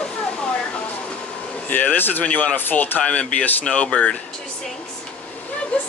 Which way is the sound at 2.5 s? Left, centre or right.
Left.